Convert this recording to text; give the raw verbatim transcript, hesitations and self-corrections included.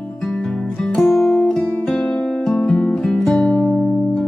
(no speech)